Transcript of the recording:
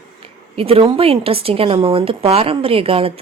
இது ரொம்ப இன்ட்ரெஸ்டிங்காக நம்ம வந்து பாரம்பரிய காலத்து.